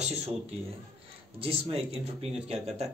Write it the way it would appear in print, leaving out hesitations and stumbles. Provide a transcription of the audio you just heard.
कोशिश होती है जिसमें एक एंटरप्रेन्योर क्या करता है?